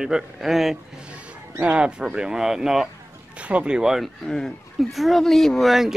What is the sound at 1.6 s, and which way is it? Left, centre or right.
Speech, centre.